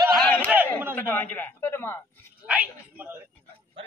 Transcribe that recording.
வாங்கிக்கிறேன்.